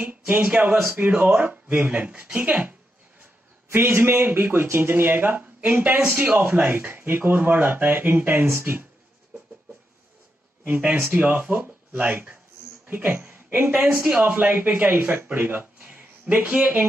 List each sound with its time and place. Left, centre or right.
0.0 s speech: right
3.7 s a man's voice: right
10.6 s speech: right
13.7 s speech: centre
14.2 s speech: right
15.3 s a sound: right